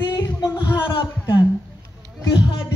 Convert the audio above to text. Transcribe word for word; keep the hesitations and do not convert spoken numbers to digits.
Mengharapkan kehadiran.